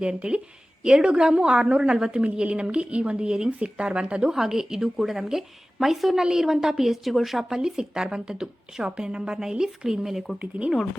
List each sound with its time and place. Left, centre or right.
0.0 s a woman's voice: centre
10.3 s a woman's voice: right